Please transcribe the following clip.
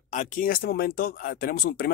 Aquí en este momento tenemos un primer